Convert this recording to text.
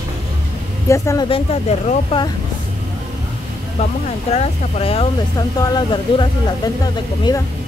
Ya están las ventas de ropa. Vamos a entrar hasta por allá donde están todas las verduras y las ventas de comida.